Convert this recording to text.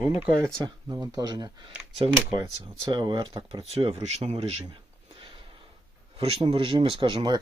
Вимикається навантаження, це вмикається. Оце АВР так працює в ручному режимі. В ручному режимі, скажімо, як.